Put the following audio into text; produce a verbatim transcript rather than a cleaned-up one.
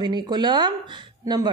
Column number.